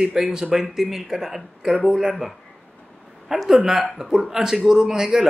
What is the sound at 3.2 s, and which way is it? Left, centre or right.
A woman's voice, centre.